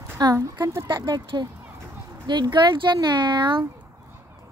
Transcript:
Oh, you can put that there too. Good girl, Janelle.